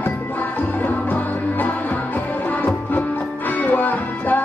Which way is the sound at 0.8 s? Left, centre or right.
Left.